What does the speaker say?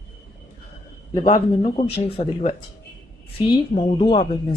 لبعض منكم شايفة دلوقتي في موضوع بالنسبة.